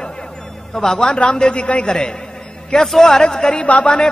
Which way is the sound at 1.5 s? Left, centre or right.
Left.